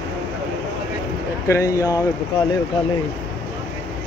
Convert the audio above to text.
Check करें यहाँ पे बकाले वकाले।